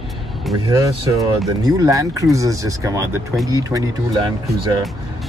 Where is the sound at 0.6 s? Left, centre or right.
Centre.